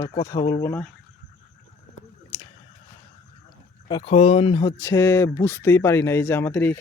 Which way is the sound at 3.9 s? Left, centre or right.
Left.